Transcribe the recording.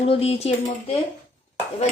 গুঁড়ো দিয়েছি এর মধ্যে। এবার।